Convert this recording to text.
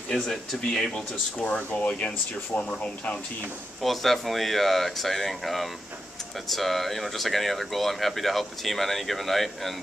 Is it to be able to score a goal against your former hometown team? Well, it's definitely exciting. It's just like any other goal, I'm happy to help the team on any given night, and